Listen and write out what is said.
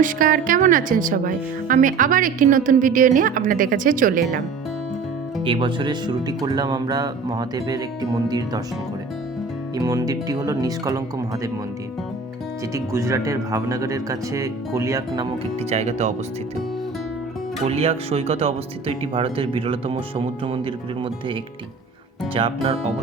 নমস্কার, কেমন আছেন সবাই? আমি আবার একটি নতুন ভিডিও নিয়ে আপনাদের কাছে চলে এলাম। এবছরের শুরুটি করলাম আমরা মহাদেবের একটি মন্দির দর্শন করে। এই মন্দিরটি হলো নিষ্কলঙ্ক মহাদেব মন্দির, যেটি গুজরাটের ভাবনগরের কাছে কোলিয়াক নামক একটি জায়গাতে অবস্থিত। কোলিয়াক সৈকতে অবস্থিত এটি ভারতের বিরলতম সমুদ্র মন্দিরগুলির মধ্যে একটি, যা আপনার।